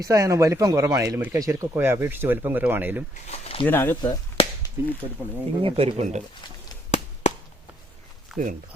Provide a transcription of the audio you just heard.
പൈസ വലിപ്പം കുറവാണേലും മുരിക്കാശ്ശേരി കൊക്കോയെ അപേക്ഷിച്ച് വലിപ്പം കുറവാണേലും ഇതിനകത്ത് തിങ്ങിപ്പരിപ്പുണ്ട്. ഇതുണ്ട്.